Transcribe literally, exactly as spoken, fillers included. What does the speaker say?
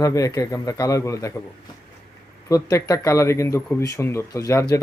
একে একে আমরা কালারগুলো দেখাবো। প্রত্যেকটা কালারই কিন্তু খুবই সুন্দর। তো যার যেটা।